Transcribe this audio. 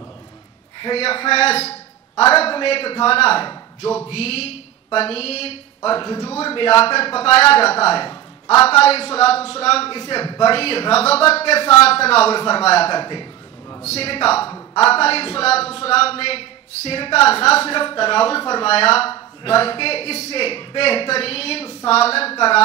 हैस अरब में एक खाना है जो घी, पनीर और खजूर मिलाकर पकाया जाता है। आका अलैहिस्सलाम इसे बड़ी रग़बत के साथ तनावुल फरमाया करते। सिरका, आका अलैहिस्सलाम ने सिरका न सिर्फ तनावुल फरमाया बल्कि इससे बेहतरीन सालन करार।